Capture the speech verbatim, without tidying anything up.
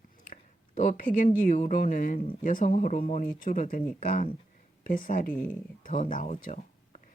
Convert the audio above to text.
또 폐경기 이후로는 여성 호르몬이 줄어드니까 뱃살이 더 나오죠.